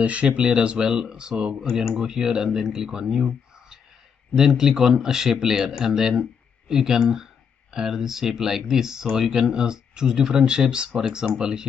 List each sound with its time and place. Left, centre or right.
0.0 s speech: right
4.4 s speech: centre